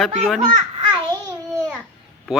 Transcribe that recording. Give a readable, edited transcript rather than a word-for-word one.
પીવાની.